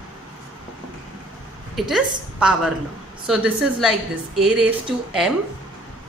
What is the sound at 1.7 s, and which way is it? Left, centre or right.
A woman's voice, centre.